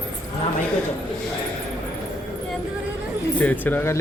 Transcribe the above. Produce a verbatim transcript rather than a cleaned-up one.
ചേച്ചിയുടെ.